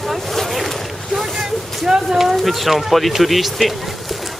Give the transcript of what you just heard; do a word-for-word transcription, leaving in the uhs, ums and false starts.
Qui ci sono un po' di turisti.